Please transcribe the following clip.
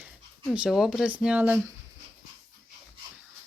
Вже образ зняли.